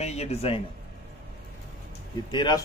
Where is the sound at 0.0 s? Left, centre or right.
Left.